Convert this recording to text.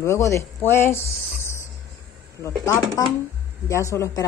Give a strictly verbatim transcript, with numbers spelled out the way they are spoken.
Luego después lo tapan, ya solo esperan.